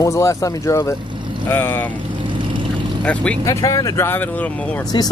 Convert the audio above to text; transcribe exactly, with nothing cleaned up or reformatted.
When was the last time you drove it? Um, last week. I'm trying to drive it a little more. See.